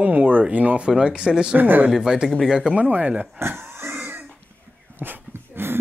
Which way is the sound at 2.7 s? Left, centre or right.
Right.